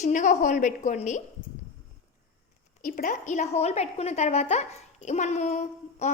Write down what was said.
చిన్నగా హోల్ పెట్టుకోండి. ఇప్పుడు ఇలా హోల్ పెట్టుకున్న తర్వాత మనము